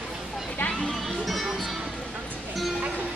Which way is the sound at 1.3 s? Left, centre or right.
Centre.